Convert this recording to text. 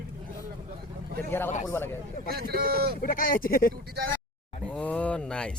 এটা বিয়ার আগতে করবা লাগে। ও, নাইস।